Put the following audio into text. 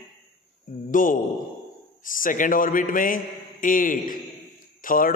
2, second orbit में 8, third.